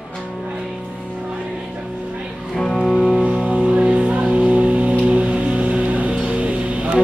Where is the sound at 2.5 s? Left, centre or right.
Centre.